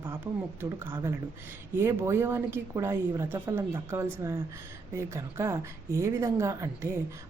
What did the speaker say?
పాపముక్తుడు కాగలడు. ఏ బోయవానికి కూడా ఈ వ్రతఫలం దక్కవలసినవే కనుక ఏ విధంగా అంటే,